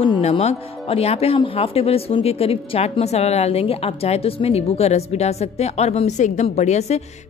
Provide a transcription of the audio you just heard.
नमक और यहाँ पे हम half table spoon के करीब चाट मसाला डाल देंगे। आप चाहे तो इसमें नींबू का रस भी डाल सकते हैं। और अब हम इसे एकदम बढ़िया से